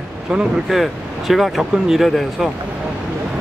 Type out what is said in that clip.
저는 그렇게 제가 겪은 일에 대해서.